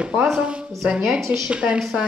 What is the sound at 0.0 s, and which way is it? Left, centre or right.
Speech, right.